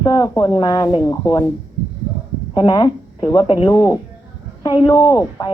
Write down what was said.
เซอร์คนมาหนึ่งคน ใช่ไหมถือว่าเป็นลูก ให้ลูกไป